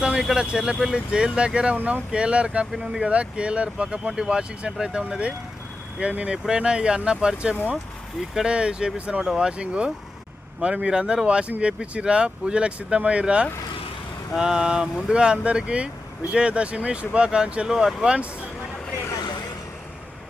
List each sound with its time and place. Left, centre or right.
0.2 s speech: centre
0.9 s speech: centre
1.7 s speech: right
2.1 s speech: right